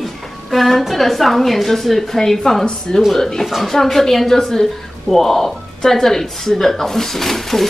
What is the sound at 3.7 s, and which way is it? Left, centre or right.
Speech, centre.